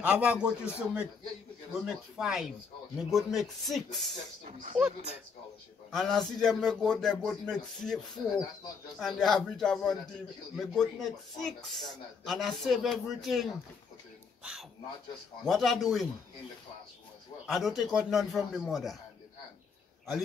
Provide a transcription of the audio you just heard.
I have a goat used to make, go make five. Me goat make six. What? And I see them me goat, they goat make four. And they have it have on TV. Me goat make six. And I save everything. What I doing? I don't take out none from the mother. I